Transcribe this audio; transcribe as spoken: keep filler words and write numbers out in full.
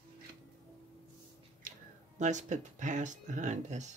Let's put the past behind us.